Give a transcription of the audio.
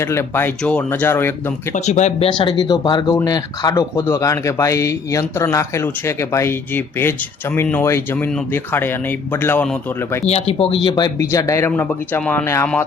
એટલે ભાઈ જો નજારો એકદમ. પછી ભાઈ બેસાડી દીધો ભાર્ગવને ખાડો ખોદવા, કારણ કે ભાઈ યંત્ર નાખેલું છે કે ભાઈ જે ભેજ જમીનનો હોય જમીનનો દેખાડે અને એ બદલાવાનો હતો. એટલે ભાઈ અહીંયાથી પહોંચી ગયા ભાઈ બીજા ડાયરમના બગીચામાં અને આમાં.